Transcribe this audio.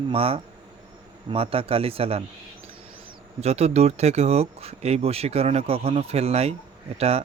মাতা কালী চালান। যত দূর থেকে হোক এই বশীকরণে কখনো ফেল নাই। এটা।